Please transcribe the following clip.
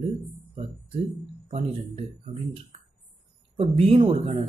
10, 12 அப்படின்னு இருக்கு. இப்போ பின்னு ஒரு கணம்.